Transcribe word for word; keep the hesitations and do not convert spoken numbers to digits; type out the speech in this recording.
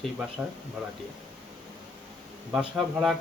সেই বাসার ভাড়াটিয়া। বাসা ভাড়া।